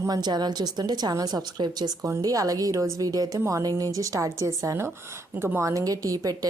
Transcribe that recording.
మన ఛానల్ చూస్తుంటే channel subscribe చేసుకోండి. అలాగే ఈరోజు వీడియో అయితే మార్నింగ్ నుంచి స్టార్ట్ చేశాను. ఇంకా మార్నింగే టీ పెట్టే.